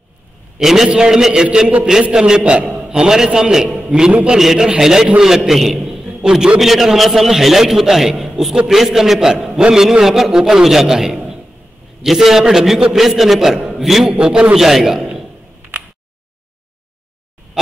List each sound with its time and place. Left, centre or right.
0.6 s a man's voice: centre; by 4.4 s right
4.4 s a man's voice: centre
6.6 s a man's voice: centre; by 9.8 s right
9.8 s a man's voice: centre
14.0 s a man's voice: centre